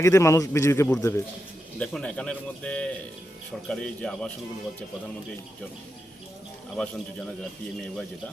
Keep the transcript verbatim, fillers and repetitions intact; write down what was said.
তাগিদে মানুষ বিজেপিকে ভোট দেবে? দেখুন, এখানের মধ্যে সরকারি যে আবাসনগুলো হচ্ছে, প্রধানমন্ত্রী জ- আবাসন যোজনা যেটা, পিএমএওয়াই যেটা।